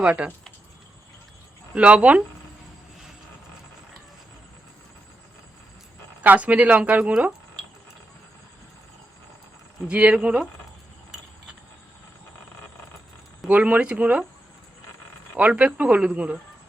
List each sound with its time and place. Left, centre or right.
0.0 s speech: centre
1.7 s speech: centre
6.2 s speech: centre
9.9 s speech: centre
13.5 s speech: centre
15.4 s speech: centre